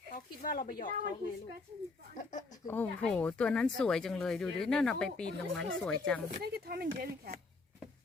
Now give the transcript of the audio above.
เขาคิดว่าเราไปหยอกเขาไงลูก โอ้โห ตัวนั้นสวยจังเลยดูดินั่นน่ะไปปีนตรงนั้นสวยจัง It's like a Tom and Jerry cat.